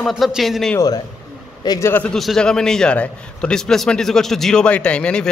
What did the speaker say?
मतलब चेंज नहीं हो रहा है, एक जगह से दूसरी जगह में नहीं जा रहा है। तो displacement is equals to 0 by time, यानी।